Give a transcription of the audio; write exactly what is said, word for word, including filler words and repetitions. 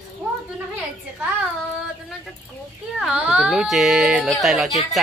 Ô, tụi nó hay chỉ có tụi nó cho cú kia. Tụi lúc chơi lỡ tay lo chơi.